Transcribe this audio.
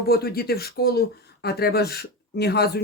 Роботу, діти в школу, а треба ж ні газу,